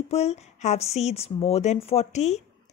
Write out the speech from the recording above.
People have seeds more than 40.